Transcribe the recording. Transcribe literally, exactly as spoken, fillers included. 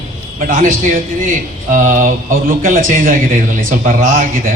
But honestly ಹೇಳ್ತೀನಿ, ಆ, ಅವ್ರ ಲುಕ್ ಎಲ್ಲ ಚೇಂಜ್ ಆಗಿದೆ ಇದರಲ್ಲಿ, ಸ್ವಲ್ಪ ರಾ ಆಗಿದೆ.